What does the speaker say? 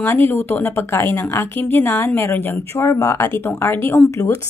Mga niluto na pagkain ng aking biyenan, meron diyang chorba at itong RD Umpluts.